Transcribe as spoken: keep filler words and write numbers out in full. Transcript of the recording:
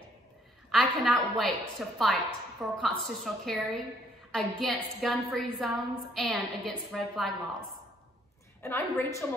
I cannot wait to fight for constitutional carry, against gun-free zones, and against red flag laws. And I'm Rachel.